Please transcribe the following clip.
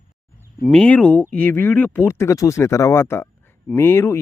మీరు ఈ వీడియో పూర్తిగా చూసిన తర్వాత మీరు.